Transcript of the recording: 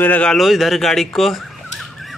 में लगा लो इधर गाड़ी को।